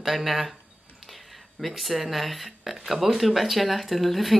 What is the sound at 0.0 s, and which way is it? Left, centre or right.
Speech, centre.